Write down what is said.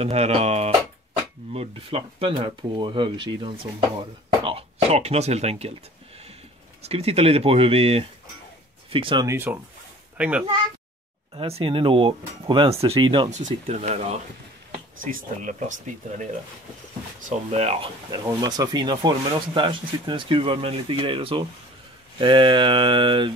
Den här muddflappen här på högersidan som har, ja, saknas helt enkelt. Ska vi titta lite på hur vi fixar en ny sån. Häng med! Här ser ni då på vänstersidan så sitter den här sista lilla plastbiten här nere. Som, ja, den har en massa fina former och sånt där. Så sitter den skruvad med lite grejer och så.